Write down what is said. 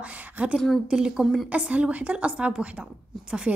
غادي ندير لكم من أسهل وحده لاصعب وحده. صافي.